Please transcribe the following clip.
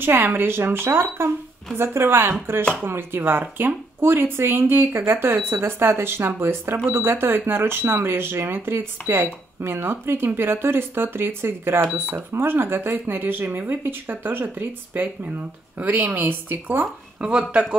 Включаем режим жарко, закрываем крышку мультиварки. Курица и индейка готовятся достаточно быстро. Буду готовить на ручном режиме 35 минут при температуре 130 градусов. Можно готовить на режиме выпечка тоже 35 минут. Время истекло. Вот такой.